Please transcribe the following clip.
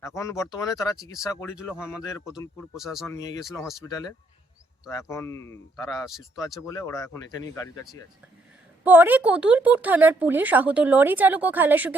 এখন বর্তমানে তারা চিকিৎসা করিয়েছিল, আমাদের কোতুলপুর প্রশাসন নিয়ে গিয়েছিল হসপিটালে। তো এখন তারা সুস্থ আছে বলে ওরা এখন এখানেই গাড়ির কাছেই আছে। পরে কোতুলপুর থানার পুলিশ আহত লরি চালক ও খালাসিকে।